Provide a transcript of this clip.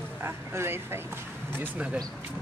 Ah, all right, fine. Yes, Nakai.